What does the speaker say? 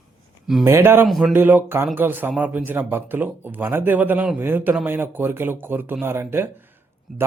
మేడారం హుండీలో కానుకలు సమర్పించిన భక్తులు వనదేవతలను వినూత్నమైన కోరికలు కోరుతున్నారంటే.